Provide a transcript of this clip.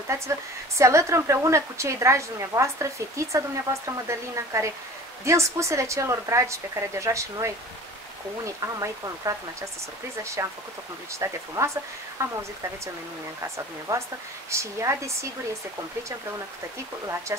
Uitați-vă, se alătură împreună cu cei dragi dumneavoastră, fetița dumneavoastră Mădălina, care, din spusele celor dragi pe care deja și noi cu unii am mai conlucrat în această surpriză și am făcut o complicitate frumoasă, am auzit că aveți o minune în casa dumneavoastră și ea, desigur, este complice împreună cu tăticul la această